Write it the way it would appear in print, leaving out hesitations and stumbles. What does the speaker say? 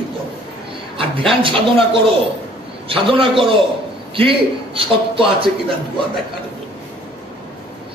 করো আর ধ্যান সাধনা করো, সাধনা করো কি সত্য আছে কিনা ধোয়া দেখার জন্য।